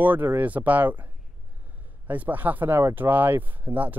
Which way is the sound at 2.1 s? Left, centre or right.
Right.